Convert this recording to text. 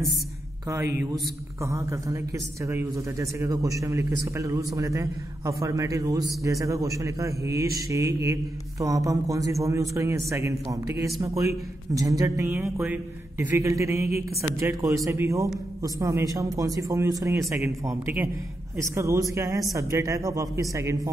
का यूज़ कहाँ करते हैं, किस जगह यूज़ होता है। जैसे कि अगर क्वेश्चन में लिखे, इसका पहले रूल्स समझ लेते हैं, अफर्मेटिव रूल्स। जैसे अगर क्वेश्चन लिखा ही, she, it, तो वहाँ पर हम कौन सी फॉर्म यूज़ करेंगे, सेकंड फॉर्म, ठीक है। इसमें कोई झंझट नहीं है, कोई डिफिकल्टी नहीं है कि सब्जेक्ट कोई से भी हो, उसमें हमेशा हम कौन सी फॉर्म यूज़ करेंगे, सेकंड फॉर्म, ठीक है। इसका रूल्स क्या है, सब्जेक्ट आएगा, वर्ब की सेकंड फॉर्म।